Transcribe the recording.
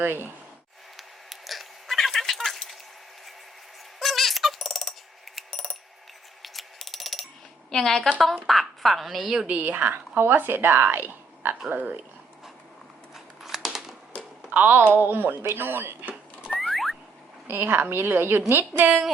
ย ยังไงก็ต้องตัดฝั่งนี้อยู่ดีค่ะ เพราะว่าเสียดายตัดเลย อ๋อหมุนไปนู่น นี่ค่ะ มีเหลืออยู่นิดนึง